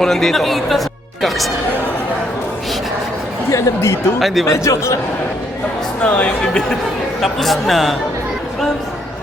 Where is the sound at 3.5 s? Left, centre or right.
Left.